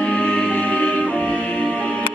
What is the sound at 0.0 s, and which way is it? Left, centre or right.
Music, left.